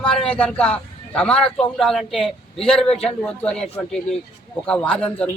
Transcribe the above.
సమానమే కనుక సమానత్వం ఉండాలంటే రిజర్వేషన్లు వద్దు అనేటువంటిది ఒక వాదన.